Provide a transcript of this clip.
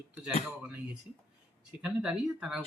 জায়গা বানিয়েছে, সেখানে দাঁড়িয়ে তারা।